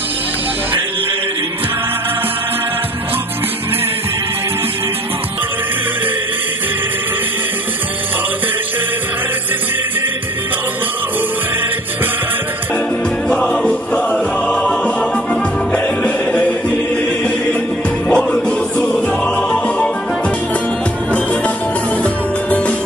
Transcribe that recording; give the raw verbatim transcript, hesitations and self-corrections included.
Ellerinden tut günleri, yüreğini ateşe ver sesini, Allahu Ekber. Tağutlara, Ebrehe'nin ordusuna.